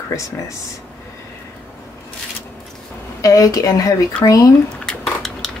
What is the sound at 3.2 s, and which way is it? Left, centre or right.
A woman's voice, left.